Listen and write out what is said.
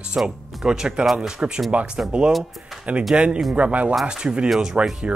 So go check that out in the description box there below. And again, you can grab my last two videos right here.